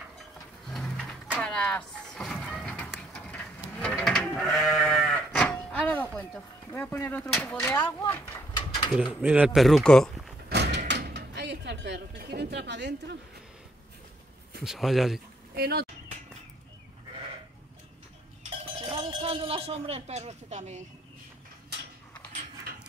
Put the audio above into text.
Ahora lo cuento. Voy a poner otro cubo de agua. Mira, mira el perruco. Ahí está el perro, que quiere entrar para adentro. Pues vaya allí. El otro. Se va buscando la sombra el perro este también.